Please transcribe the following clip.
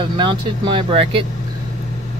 I've mounted my bracket.